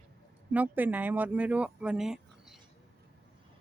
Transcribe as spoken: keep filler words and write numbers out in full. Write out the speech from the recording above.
นกไปไหนหมดไม่รู้วันนี้